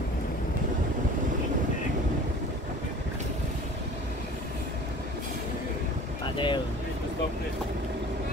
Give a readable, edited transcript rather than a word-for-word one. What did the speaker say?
Pak Del.